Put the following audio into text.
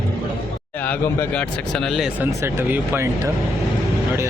ಆಗುಂಬೆ ಘಾಟ್ ಸೆಕ್ಷನಲ್ಲಿ sunset view point ನೋಡಿ.